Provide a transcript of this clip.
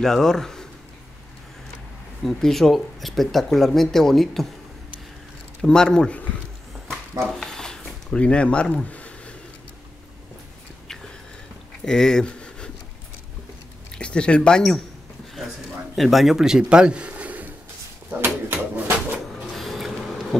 Ventilador, un piso espectacularmente bonito, mármol, cocina de mármol. Este es el baño, el baño principal. Con